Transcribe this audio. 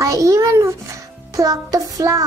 I even plucked a flower.